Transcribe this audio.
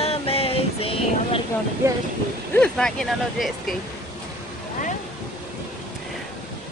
Amazing. I'm about to go on the jet ski. We was not getting on no jet ski.